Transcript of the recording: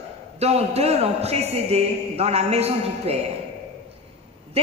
dont deux l'ont précédé dans la maison du Père.